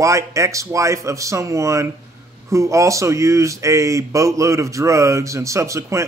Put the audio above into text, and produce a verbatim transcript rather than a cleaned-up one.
ex-wife of someone who also used a boatload of drugs and subsequently